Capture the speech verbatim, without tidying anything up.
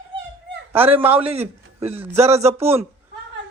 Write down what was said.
अरे माऊली, जरा जपून.